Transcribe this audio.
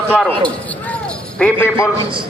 వారు PP bulls.